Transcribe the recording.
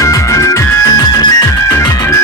(no speech)